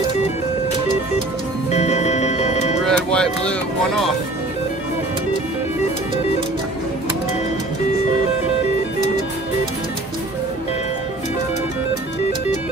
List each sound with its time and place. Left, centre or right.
1.7 s music: left
2.8 s music: centre